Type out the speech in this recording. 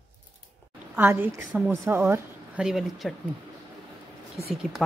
आज एक समोसा और हरी वाली चटनी किसी की।